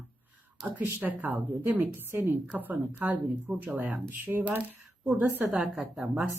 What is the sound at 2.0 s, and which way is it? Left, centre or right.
Speech, right.